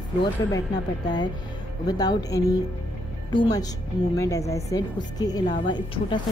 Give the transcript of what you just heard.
Floor पे बैठना पड़ता है without any too much movement, as I said. उसके अलावा एक छोटा सा।